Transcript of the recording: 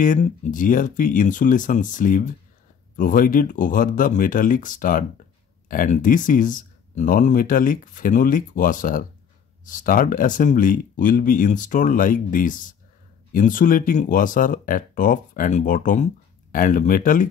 GRP insulation sleeve provided over the metallic stud, and this is non-metallic phenolic washer. Stud assembly will be installed like this: insulating washer at top and bottom and metallic.